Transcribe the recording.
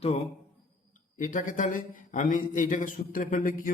তো এটাকে তাহলে আমি এইটাকে সূত্রে ফেললে কি?